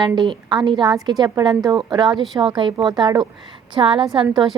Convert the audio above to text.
అని రాజుకి చెప్పడంతో రాజు షాక్ అయిపోతాడు. చాలా సంతోషం.